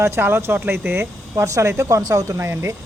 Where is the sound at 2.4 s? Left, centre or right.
Right.